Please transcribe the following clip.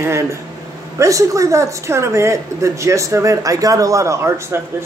And basically that's kind of it, the gist of it. I got a lot of art stuff this